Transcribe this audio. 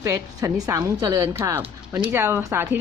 เฟซฉันนิสามุ่งเจริญค่ะ วันนี้จะสาธิต